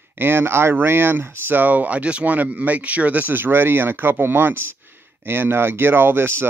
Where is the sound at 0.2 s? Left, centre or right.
Right.